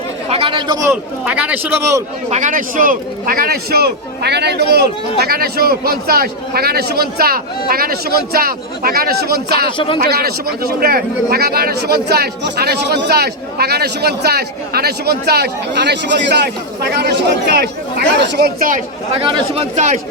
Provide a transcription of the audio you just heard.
পাকা 250 ডবল, পাকা 250 ডবল, পাকা 250, পাকা 250, পাকা 250 ডবল, পাকা 250, পাকা 250, পাকা 250, পাকা 250, পাকা 250, পাকা 250, পাকা 250, 250, পাকা 250, 250, পাকা 250, 250, পাকা 250, পাকা 250, পাকা 250।